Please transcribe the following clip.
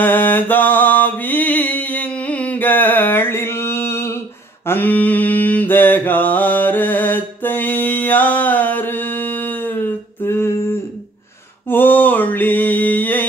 தாவியங்களில் அந்தகாரத்தை அறுத்து ஒளியை.